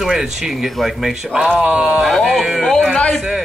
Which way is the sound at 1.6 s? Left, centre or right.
Centre.